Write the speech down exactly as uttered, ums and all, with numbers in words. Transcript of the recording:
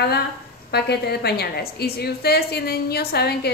Cada paquete de pañales. Y si ustedes tienen niños, saben que